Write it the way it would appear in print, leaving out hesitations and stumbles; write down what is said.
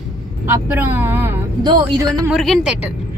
அப்புறம் இது வந்து முருகன் தேட்டர்.